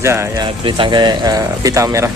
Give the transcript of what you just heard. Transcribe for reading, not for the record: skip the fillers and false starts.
Ya, beri tangkai pita merah.